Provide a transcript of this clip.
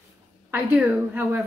I do, however,